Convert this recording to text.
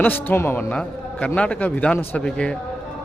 ಜನಸ್ತೋಮವನ್ನು ಕರ್ನಾಟಕ ವಿಧಾನಸಭೆಗೆ.